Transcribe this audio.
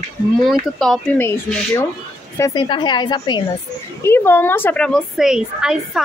Muito top mesmo, viu? R$ 60 apenas. E vou mostrar pra vocês as